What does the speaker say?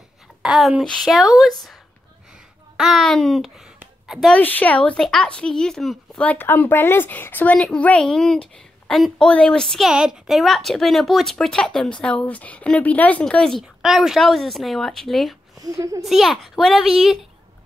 Shells, and those shells, they actually used them for like umbrellas. So when it rained and or they were scared, they wrapped it up in a board to protect themselves, and it'd be nice and cozy. I wish I was a snail, actually. So yeah, whenever you